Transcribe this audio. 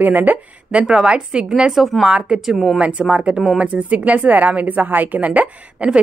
ചെയ്യുന്നുണ്ട്. Then provide signals of market movements, market മൂവ്മെന്റ്സിന് signals തരാൻ വേണ്ടി സഹായിക്കുന്നുണ്ട്. Then